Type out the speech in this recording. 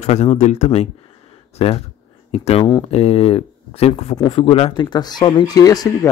Fazendo dele também, certo? Então, sempre que eu for configurar, tem que estar somente esse ligado.